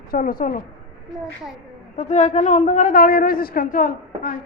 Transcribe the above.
চলো চলো। তো তুই এখানে অন্ধকারে দাঁড়িয়ে রয়েছিস কেন? চল আয়।